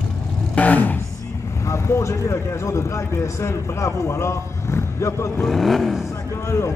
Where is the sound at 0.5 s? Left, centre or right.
Centre.